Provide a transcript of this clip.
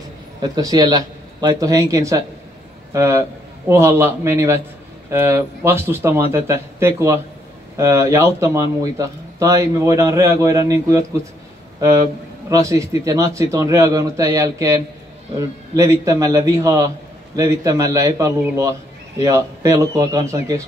Jotka siellä laittoi henkensä uhalla menivät vastustamaan tätä tekoa ja auttamaan muita. Tai me voidaan reagoida niin kuin jotkut rasistit ja natsit on reagoinut tämän jälkeen levittämällä vihaa, levittämällä epäluuloa ja pelkoa kansan keskuudessa.